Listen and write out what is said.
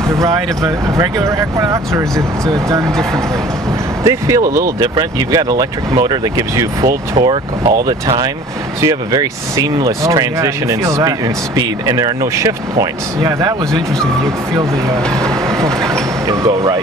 The ride of a regular Equinox, or is it done differently? They feel a little different. You've got an electric motor that gives you full torque all the time, so you have a very seamless transition in speed, and there are no shift points. Yeah, that was interesting. You feel the torque. You'll go right.